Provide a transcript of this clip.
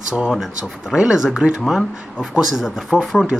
So on and so forth. Raila is a great man. Of course, he's at the forefront. He